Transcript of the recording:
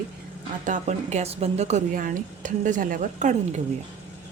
आता आपण गॅस बंद करूया आणि थंड झाल्यावर काढून घेऊया.